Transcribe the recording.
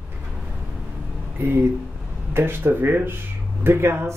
E desta vez de gás.